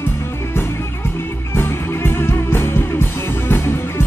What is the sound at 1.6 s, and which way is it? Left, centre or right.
Music, left.